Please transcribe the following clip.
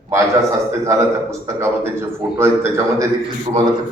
माझ्याच हस्ते झाला. त्या पुस्तकामध्ये जे फोटो आहेत त्याच्यामध्ये देखील तुम्हाला ते.